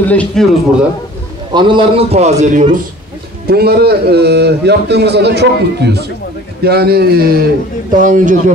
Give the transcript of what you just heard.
Birleştiriyoruz burada. Anılarını tazeliyoruz. Bunları yaptığımızda da çok mutluyuz. Yani daha önce